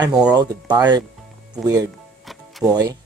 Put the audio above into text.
Moral. Goodbye, weird boy.